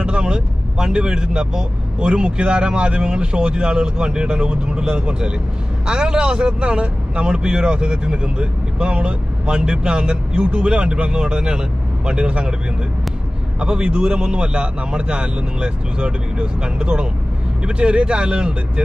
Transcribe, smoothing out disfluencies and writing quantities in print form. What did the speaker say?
നമ്മൾ വണ്ടി മേടിച്ചിട്ടുണ്ട്. അപ്പോൾ ഒരു മുഖ്യധാര മാധ്യമങ്ങളിൽ ഷോ ചെയ്ത ആളുകൾക്ക് വണ്ടി കിട്ടാൻ ഒരു ബുദ്ധിമുട്ടില്ല എന്നൊക്കെ മനസ്സിലായി. അങ്ങനെയുള്ള അവസരത്തിനാണ് നമ്മളിപ്പോൾ ഈ ഒരു അവസരത്തിൽ എത്തി നിൽക്കുന്നത്. ഇപ്പൊ നമ്മൾ വണ്ടി പ്രാന്തൻ, യൂട്യൂബിലെ വണ്ടി പ്രാന്തൻ കൊണ്ട് തന്നെയാണ് വണ്ടികൾ സംഘടിപ്പിക്കുന്നത്. അപ്പോൾ വിദൂരമൊന്നുമല്ല, നമ്മുടെ ചാനലിൽ നിങ്ങൾ എക്സ്ക്ലൂസീവായിട്ട് വീഡിയോസ് കണ്ടു തുടങ്ങും. ഇപ്പൊ ചെറിയ ചാനലുകളുണ്ട്.